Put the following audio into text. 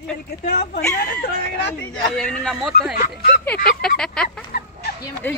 Y el que te va a poner entrada gratis ya. Ahí viene una moto, gente.